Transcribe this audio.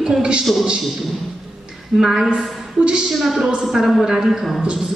Conquistou o título. Mas o destino a trouxe para morar em Campos dos